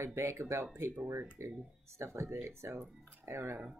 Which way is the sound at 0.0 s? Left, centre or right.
Right.